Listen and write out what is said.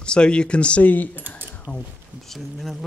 So you can see, I'll zoom in a